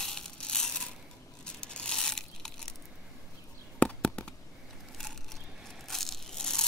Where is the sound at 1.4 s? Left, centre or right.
Centre.